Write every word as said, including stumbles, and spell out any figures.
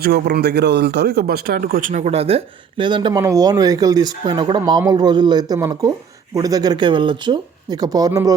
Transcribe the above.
గోపురం దగ్గర వదులుతారు. ఇక బస్ స్టాండ్కి వచ్చినా కూడా అదే, లేదంటే మనం ఓన్ వెహికల్ తీసుకుపోయినా కూడా మామూలు రోజుల్లో అయితే మనకు గుడి దగ్గరికే వెళ్ళొచ్చు. ఇక పౌర్ణమి రోజు.